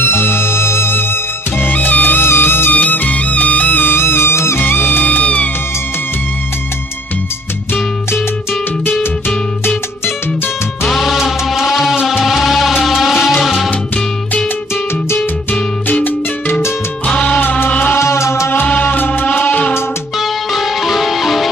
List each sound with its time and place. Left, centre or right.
0.0 s music: left
1.6 s music: left
2.2 s music: left
2.7 s music: left
3.9 s music: left
4.6 s music: left
10.8 s music: centre
15.1 s music: left
17.6 s music: left
17.9 s music: left
18.7 s music: left
20.2 s music: centre